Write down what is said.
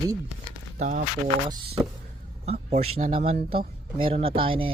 Tapos, Porsche na naman to. Meron na tayo na.